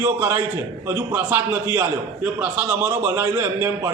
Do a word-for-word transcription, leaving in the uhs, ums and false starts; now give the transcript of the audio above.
કરાઈ છે, હજુ પ્રસાદ નથી આલ્યો. એ પ્રસાદ અમારો બનાવેલો એમને એમ પડ્યો.